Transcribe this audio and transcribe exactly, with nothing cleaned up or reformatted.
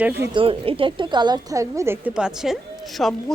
এটার ভিতর এটা একটা কালার থাকবে, দেখতে পাচ্ছেন সবগুলো।